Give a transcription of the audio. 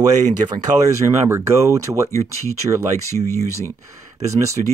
Way in different colors. Remember, go to what your teacher likes you using. This is Mr. D.